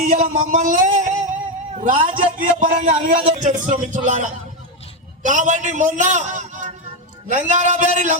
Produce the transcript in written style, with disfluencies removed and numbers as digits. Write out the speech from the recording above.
ఇలా మమ్మల్ని రాజకీయ పరంగా అనువాదం చేస్తున్నాం మిత్రులారా. కాబట్టి మొన్న నంగారాభేరి.